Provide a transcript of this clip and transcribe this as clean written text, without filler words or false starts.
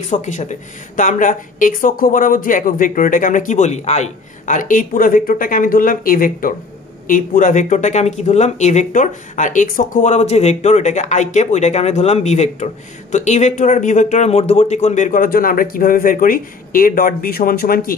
X অক্ষের সাথে। তা আমরা এক্স অক্ষ বরাবর যে একক ভেক্টর, এটাকে আমরা কি বলি? আই. আর এই পুরো ভেক্টরটাকে আমি ধরলাম এ ভেক্টর। এই পুরা ভেক্টরটাকে আমি কি ধরলাম? এ ভেক্টর। আর এক্স অক্ষ বরাবর যে ভেক্টর, ওইটাকে I cap, ওইটাকে আমি ধরলাম বি ভেক্টর। তো এই ভেক্টর আর বি ভেক্টরের মধ্যবর্তী কোণ বের করার জন্য আমরা কিভাবে বের করি? A dot B সমান সমান কি?